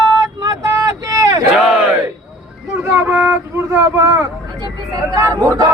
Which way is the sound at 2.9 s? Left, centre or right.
Right.